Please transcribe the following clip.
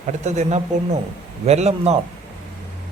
அடுத்தது என்ன போடணும்? வெல்லம் தான்.